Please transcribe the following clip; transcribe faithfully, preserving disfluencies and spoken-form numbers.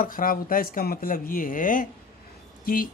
ख़राब होता है। इसका मतलब ये है कि।